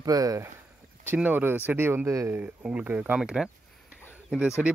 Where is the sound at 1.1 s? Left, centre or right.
Right.